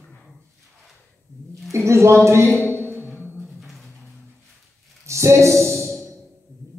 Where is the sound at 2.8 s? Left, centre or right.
Right.